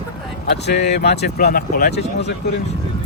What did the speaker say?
A czy macie w planach polecieć może którymś?